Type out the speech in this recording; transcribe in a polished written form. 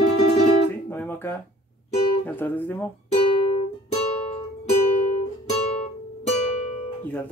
¿Sí? Lo mismo acá, el traste séptimo. Y salta.